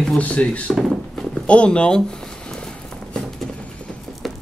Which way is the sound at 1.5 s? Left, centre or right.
Centre.